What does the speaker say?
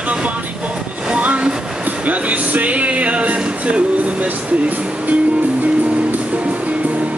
The bonny boat was one as we sail into the mystic.